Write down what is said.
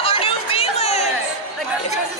Our new Felix!